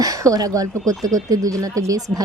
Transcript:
ওরা গল্প করতে করতে দুজনাতে বেশ ভালো।